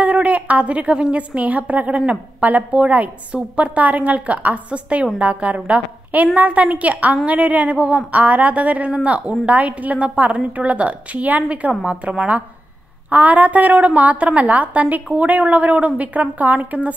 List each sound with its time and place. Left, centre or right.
0.0 s a woman's voice: right
13.1 s a woman's voice: right